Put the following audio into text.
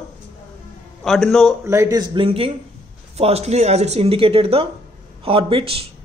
Arduino light is blinking fastly as it's indicated the heartbeat.